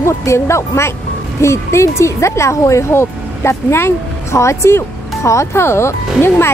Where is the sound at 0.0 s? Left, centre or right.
Left.